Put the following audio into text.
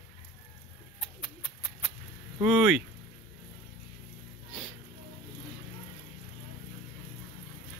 Uy!